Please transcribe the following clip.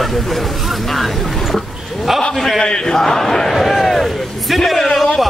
Afrika yedu. Tsime reropa.